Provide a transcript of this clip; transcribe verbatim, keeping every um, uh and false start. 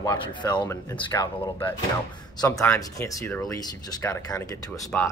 Watching film and, and scouting a little bit, you know, sometimes you can't see the release. You've just got to kind of get to a spot.